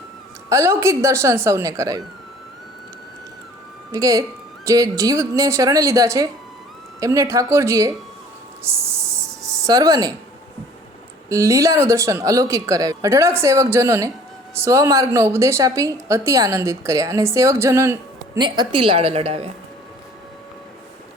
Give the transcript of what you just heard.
અલૌકિક દર્શન સૌને કરાયું. એટલે કે જે જીવને શરણે લીધા છે એમને ઠાકોરજીએ સર્વને લીલાનું દર્શન અલૌકિક કરાવ્યું. અઢળક સેવકજનોને સ્વમાર્ગનો ઉપદેશ આપી અતિ આનંદિત કર્યા અને સેવકજનોને અતિ લાડ લડાવ્યા.